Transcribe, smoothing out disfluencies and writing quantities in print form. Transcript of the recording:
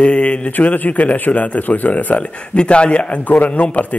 Nel 1955 nasce un'altra esposizione universale. L'Italia ancora non partecipa.